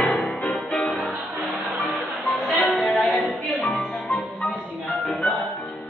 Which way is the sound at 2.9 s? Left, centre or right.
Centre.